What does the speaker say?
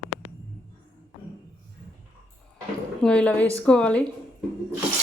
ఇలా వేసుకోవాలి.